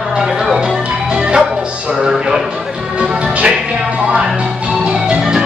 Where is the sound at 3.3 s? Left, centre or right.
Right.